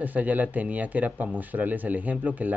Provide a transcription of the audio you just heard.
Esta ya la tenía, que era para mostrarles el ejemplo, que es la